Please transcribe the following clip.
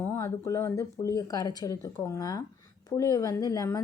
அதுக்குள்ளே வந்து புளியை கரைச்சி எடுத்துக்கோங்க. புளியை வந்து லெமன்.